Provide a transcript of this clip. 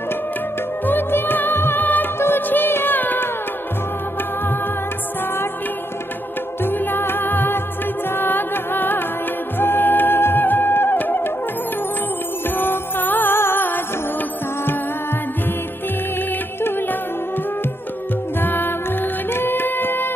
उद्या तुझ्या भावांसाठी तुलाच जागायचे. झोका झोका देते तुला गाऊन.